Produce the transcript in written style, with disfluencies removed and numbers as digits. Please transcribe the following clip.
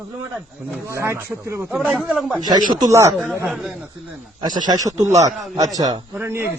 60-70 বছর। 60-70 লাখ। আচ্ছা, 60-70 লাখ। আচ্ছা। ওরা নিয়ে গেছে।